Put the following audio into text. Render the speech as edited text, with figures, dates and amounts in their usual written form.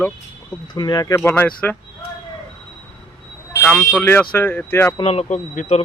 খুব ধুনীয়াকৈ বনাইছে, কাম চলি আছে। এতিয়া আপোনালোকক ভিতৰ।